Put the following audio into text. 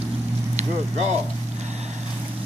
Good God.